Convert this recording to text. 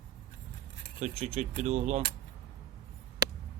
Тут чуть-чуть під углом.